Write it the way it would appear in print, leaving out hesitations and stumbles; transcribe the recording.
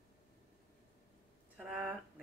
Ta-da!